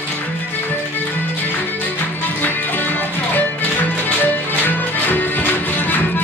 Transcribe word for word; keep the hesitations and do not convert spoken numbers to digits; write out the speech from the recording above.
(no speech)